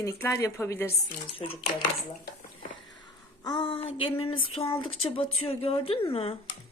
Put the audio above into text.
Etkinlikler yapabilirsiniz çocuklarınızla. Aa, gemimiz su aldıkça batıyor, gördün mü?